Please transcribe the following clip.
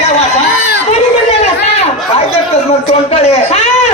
वासा. कोणी म्हणले वासा? काय देखतस मग तोंडकडे? हा.